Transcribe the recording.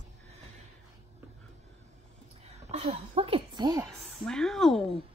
Oh, look at this. Wow.